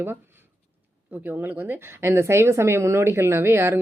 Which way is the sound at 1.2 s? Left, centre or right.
Right.